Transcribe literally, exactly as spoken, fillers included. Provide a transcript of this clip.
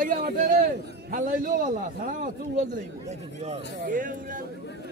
হালাইলো বালা সারা মাত্র উড়াল।